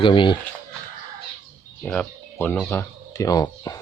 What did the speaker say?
ก็มี นะครับผลของเขาที่ออก